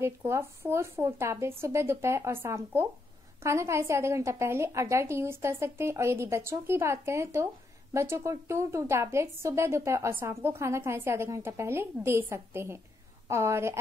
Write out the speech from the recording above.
को आप 4-4 टैबलेट सुबह, दोपहर और शाम को खाना खाने से आधा घंटा पहले अडल्ट यूज कर सकते हैं। और यदि बच्चों की बात करें तो बच्चों को 2-2 टैबलेट सुबह, दोपहर और शाम को खाना खाने से आधा घंटा पहले दे सकते हैं। और।